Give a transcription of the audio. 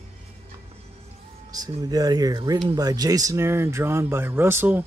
Let's see what we got here. Written by Jason Aaron, drawn by Russell.